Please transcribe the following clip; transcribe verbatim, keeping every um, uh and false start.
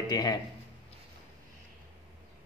हैं।